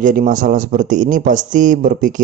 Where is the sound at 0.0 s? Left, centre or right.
Right.